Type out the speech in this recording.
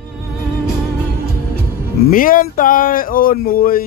មានតែអូនមួយ។